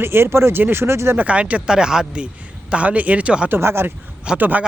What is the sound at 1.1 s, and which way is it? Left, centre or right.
A man's voice, right.